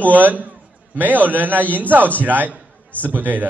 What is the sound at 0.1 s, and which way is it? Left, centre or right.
A man's voice, right.